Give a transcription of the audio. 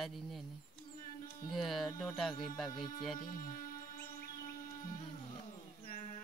ဒ်န့ၣ်န့ၣ် ဒီးဒိတၢ်ဂ့ၤဘၣ်ဂ့ၤကဲဒ်န့ၣ်။